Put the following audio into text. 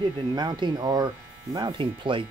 In mounting our mounting plate.